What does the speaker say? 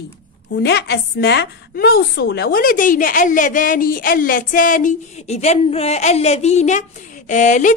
هنا أسماء موصولة. ولدينا اللذان، اللتان، إذن الذين.